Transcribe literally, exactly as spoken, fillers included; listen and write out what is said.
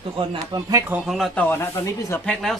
ทุกคนนะผมแพ็คของของเราต่อนะ ตอนนี้พี่เสือแพ็คแล้ว